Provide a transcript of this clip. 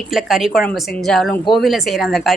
வீட்டில் கறி குழம்பு செஞ்சாலும் கோவிலில் செய்கிற அந்த கறி.